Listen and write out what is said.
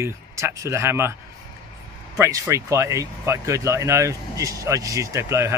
Taps with a hammer, breaks free quite good, like, you know. I just use dead blow.